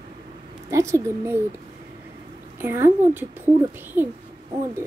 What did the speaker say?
That's a grenade. And I'm going to pull the pin on this.